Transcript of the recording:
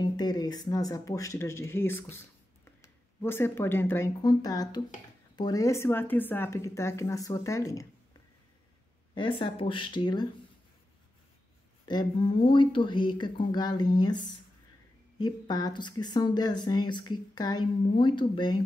Interesse nas apostilas de riscos, você pode entrar em contato por esse WhatsApp que está aqui na sua telinha. Essa apostila é muito rica com galinhas e patos, que são desenhos que caem muito bem.